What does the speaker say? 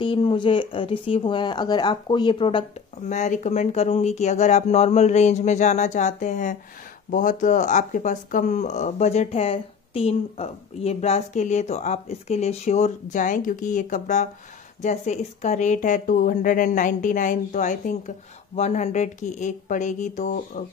3 मुझे रिसीव हुए हैं। अगर आपको ये प्रोडक्ट मैं रिकमेंड करूँगी कि अगर आप नॉर्मल रेंज में जाना चाहते हैं, बहुत आपके पास कम बजट है 3 ये ब्रास के लिए, तो आप इसके लिए श्योर जाएं, क्योंकि ये कपड़ा जैसे इसका रेट है 299, तो I think 100 की एक पड़ेगी, तो।